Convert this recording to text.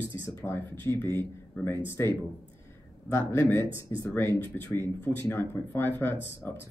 Supply for GB remains stable. That limit is the range between 49.5 Hz up to